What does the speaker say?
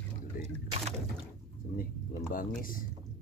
Today. Ni, lambangis.